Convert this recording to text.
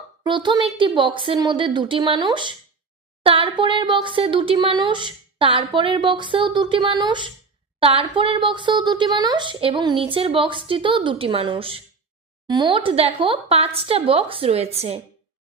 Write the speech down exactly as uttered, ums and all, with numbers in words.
প্রথম একটি বক্সের মধ্যে দুটি মানুষ, তারপরের বক্সে দুটি মানুষ, তারপরের বক্সেও দুটি মানুষ, তারপরের বক্সেও দুটি মানুষ এবং নিচের বক্সটিতেও দুটি মানুষ। মোট দেখো পাঁচটা বক্স রয়েছে।